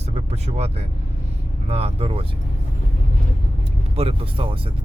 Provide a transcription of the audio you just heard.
Себе почувати на дорозі. Попереду сталося.